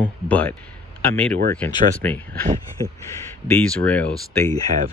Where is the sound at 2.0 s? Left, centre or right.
Centre.